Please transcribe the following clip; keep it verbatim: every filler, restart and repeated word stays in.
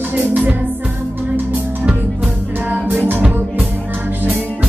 Лишиться самотньо і потрапить в інакше.